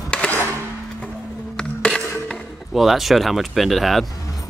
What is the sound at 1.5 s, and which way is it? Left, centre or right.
Music, centre.